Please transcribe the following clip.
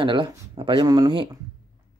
Adalah apa aja memenuhi?